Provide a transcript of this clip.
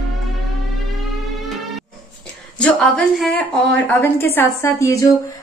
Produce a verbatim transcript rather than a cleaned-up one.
जो अवन है और अवन के साथ साथ ये जो।